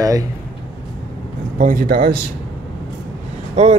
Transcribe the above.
And pointed at us. Oh.